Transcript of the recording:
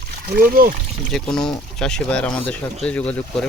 যে কোনো চাষি ভাইয়ের আমাদের সাথে যোগাযোগ করে।